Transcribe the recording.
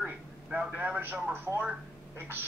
Now damage number 4,